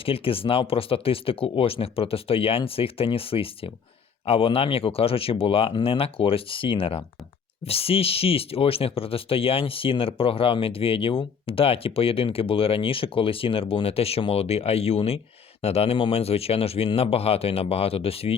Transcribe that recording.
Оскільки знав про статистику очних протистоянь цих тенісистів, а вона, м'яко кажучи, була не на користь Сіннера. Всі шість очних протистоянь Сіннер програв Медведєву. Да, ті поєдинки були раніше, коли Сіннер був не те що молодий, а юний. На даний момент, звичайно ж, він набагато і набагато досвідченіший.